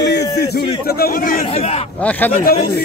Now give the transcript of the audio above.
لي الزيتوني، تذوق لي الزيتوني. خليه.